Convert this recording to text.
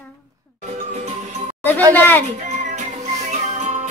Liv and Maddie.